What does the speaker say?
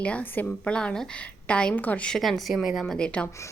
സിമ്പിളാണ്, ടൈം കുറച്ച് കൺസ്യൂം ചെയ്താൽ മതി കേട്ടോ.